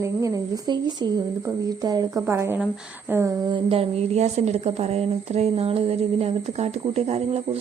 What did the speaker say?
എങ്ങനെ ഇത് ഫേസ് ചെയ്യും? ഇതിപ്പോൾ വീട്ടുകാരൊക്കെ പറയണം, എന്താണ് മീഡിയാസിന്റെ അടുക്ക പറയണം, ഇത്രയും നാൾ ഇവർ ഇതിനകത്ത് കാട്ടിക്കൂട്ടിയ കാര്യങ്ങളെക്കുറിച്ച്.